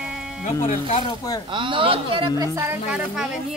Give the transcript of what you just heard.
No por el carro, pues. No quiere prestar el carro para venir.